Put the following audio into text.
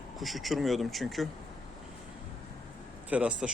Kuş uçurmuyordum çünkü. Terasta.